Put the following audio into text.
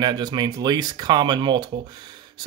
That just means least common multiple.